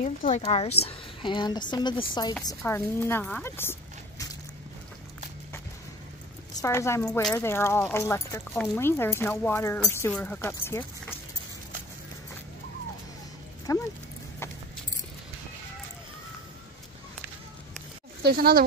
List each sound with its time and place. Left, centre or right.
0.0 s speech: left; by 3.7 s centre
6.6 s speech: centre
13.7 s speech: centre
18.2 s speech: right